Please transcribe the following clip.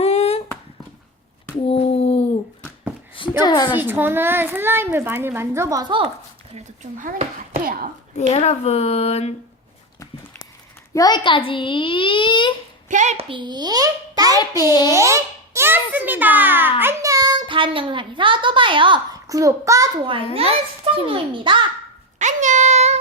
오, 진짜 역시 잘하시네. 저는 슬라임을 많이 만져봐서 그래도 좀 하는 것 같아요. 네, 여러분. 여기까지 별빛 달빛이었습니다. 안녕. 다음 영상에서 또 봐요. 구독과 좋아요는 시청료입니다. 안녕.